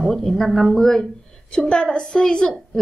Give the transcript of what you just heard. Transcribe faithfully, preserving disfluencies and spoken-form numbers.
Đến năm năm mươi. Chúng ta đã xây dựng.